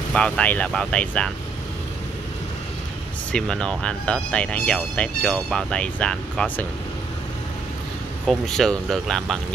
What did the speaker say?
Bao tay là bao tay zan. Shimano Altus tay thắng dầu Tektro, bao tay zan có sừng. Khung sườn được làm bằng.